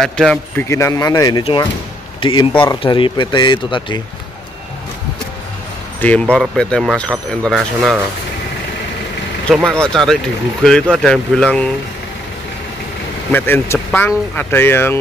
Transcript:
Ada bikinan mana ini, cuma diimpor dari PT itu tadi, diimpor PT Maskot Internasional. Cuma kok cari di Google itu ada yang bilang made in Jepang, ada yang